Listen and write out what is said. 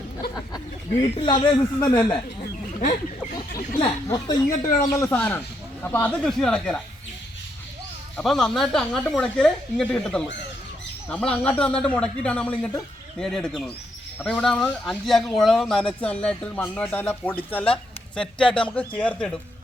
വീട്ടിൽ അതേ സിസ്റ്റം തന്നെ അല്ലേ? അല്ലേ? മൊത്തം ഇങ്ങോട്ട് വേണമെന്നുള്ള സാധനമാണ്. അപ്പൊ അത് കൃഷി നടക്കില്ല. അപ്പൊ നന്നായിട്ട് അങ്ങോട്ട് മുടക്കിയാലേ ഇങ്ങോട്ട് കിട്ടത്തുള്ളൂ. നമ്മൾ അങ്ങോട്ട് നന്നായിട്ട് മുടക്കിയിട്ടാണ് നമ്മൾ ഇങ്ങോട്ട് നേടിയെടുക്കുന്നത്. അപ്പൊ ഇവിടെ നമ്മൾ 5 ചാക്ക് കുളം നനച്ച് നല്ലതായിട്ട് മണ്ണുമായിട്ട് നല്ല പൊടിച്ച് നല്ല സെറ്റായിട്ട് നമുക്ക് ചേർത്തിടും.